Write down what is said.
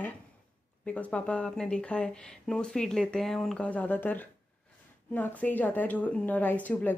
Because पापा आपने देखा है नोज़ फीड लेते हैं, उनका ज़्यादातर नाक से ही जाता है जो राइस ट्यूब लगी।